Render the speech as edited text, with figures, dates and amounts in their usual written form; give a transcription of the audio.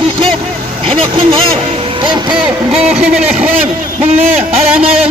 لكم حنا كل نهار كنبقاو نقول لكم الاخوان باللي رانا.